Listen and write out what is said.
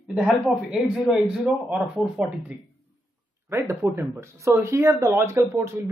With the help of 8080 or a 443, right, the port numbers. So here the logical ports will